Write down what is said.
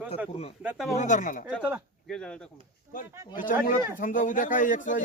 पूर्ण पूर्ण धरणाला. त्याच्यामुळे समजा उद्या काय XY.